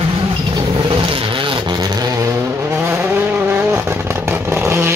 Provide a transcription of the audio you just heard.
(no speech)